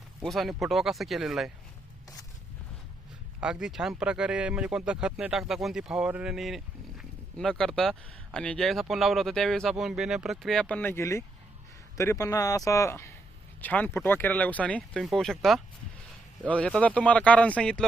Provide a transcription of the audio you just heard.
ऊसाने फुटवा कसा केलेला आहे, अगदी छान प्रकारे, म्हणजे कोणतं खत नाही टाकता, कोणती फवारणी न करता. आणि ज्यावेळेस आपण लावलं होतं त्यावेळेस आपण बेण्या प्रक्रिया पण नाही केली, तरी पण असा छान फुटवा केलेला आहे ऊसाने, तुम्ही पाहू शकता. याचा जर तुम्हाला कारण सांगितलं.